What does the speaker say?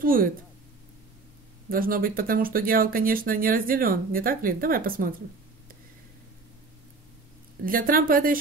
Должно быть потому, что дьявол, конечно, не разделен, не так ли? Давай посмотрим. Для Трампа это еще